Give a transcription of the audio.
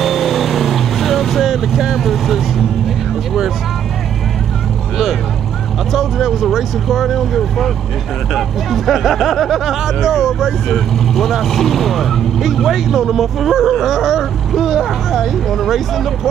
See what I'm saying? The cameras is where it's. Look, I told you that was a racing car. They don't give a fuck. I know a racer when I see one. He waiting on the motherfucker. He want to race in the park.